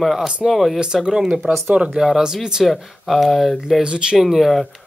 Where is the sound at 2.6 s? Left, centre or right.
Centre.